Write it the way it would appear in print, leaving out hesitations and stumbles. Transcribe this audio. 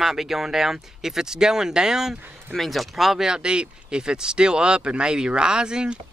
Might be going down. If it's going down, it means they're probably out deep. If it's still up and maybe rising,